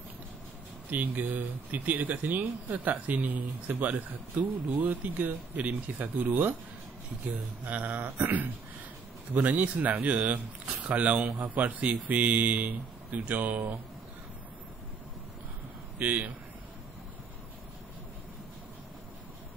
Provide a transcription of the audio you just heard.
3. Titik dekat sini, letak sini. Sebab ada 1, 2, 3. Jadi mesti 1, 2, 3. Sebenarnya senang je kalau hafal sifir 7. Okey.